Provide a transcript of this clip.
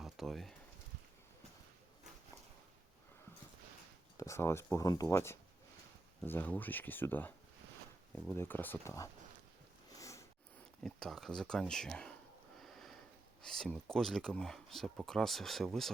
Готові. Осталось погрунтувати заглушечки сюди. І буде красота. І так, заканчую з цими козликами. Все покрасив, все висохло.